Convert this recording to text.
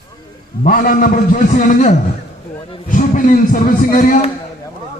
4-ാം number jersey അണിഞ്ഞ് ഷിപ്പിൻ in servicing area.